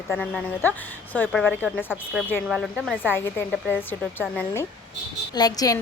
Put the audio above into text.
అన్నాను కదా. సో ఇప్పటివరకు ఎవరైనా సబ్స్క్రైబ్ చేయని వాళ్ళు ఉంటే మన సాయిగీత ఎంటర్ప్రైజెస్ యూట్యూబ్ ఛానల్ని లైక్ చేయండి.